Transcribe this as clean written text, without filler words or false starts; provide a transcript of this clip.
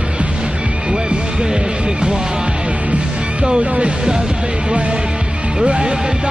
When six is white, so six has been red, red.